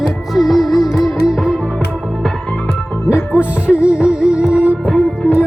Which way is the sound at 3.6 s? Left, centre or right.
Right.